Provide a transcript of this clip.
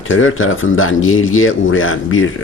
Terör tarafından yenilgiye uğrayan bir